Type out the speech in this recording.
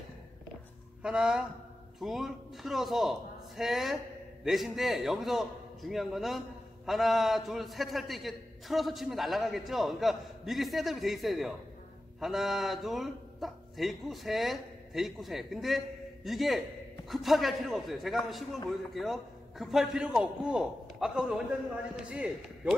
하나, 둘, 틀어서 셋, 넷인데 여기서 중요한 거는 하나, 둘, 셋 할 때 이렇게 틀어서 치면 날아가겠죠? 그러니까 미리 셋업이 돼 있어야 돼요. 하나, 둘, 딱 돼 있고 셋, 돼 있고 셋. 근데 이게 급하게 할 필요가 없어요. 제가 한번 시범을 보여드릴게요. 급할 필요가 없고 아까 우리 원장님 하시듯이.